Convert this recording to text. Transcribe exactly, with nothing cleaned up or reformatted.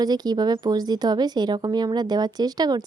যে কীভাবে পোজ দিতে হবে সেই রকমই আমরা দেওয়ার চেষ্টা করছি।